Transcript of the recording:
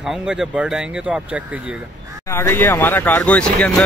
खाऊंगा जब बर्ड आएंगे तो आप चेक कीजिएगा। आ गई है हमारा कार्गो इसी के अंदर।